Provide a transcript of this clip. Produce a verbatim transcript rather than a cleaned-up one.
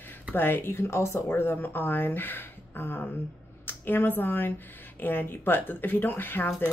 But you can also order them on um, Amazon. And but if you don't have this,